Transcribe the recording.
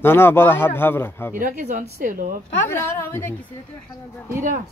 Na na bala heb hevre hevre. Hîra kê zan tiştê lo. Hîra.